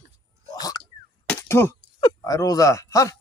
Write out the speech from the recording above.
থু, আর রোজা হার।